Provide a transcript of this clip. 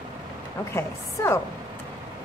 Okay, so